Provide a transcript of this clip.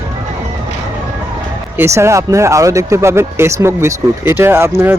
এছাড়া আপনারা আরও দেখতে পাবেন স্মোক বিস্কুট। এটা আপনারা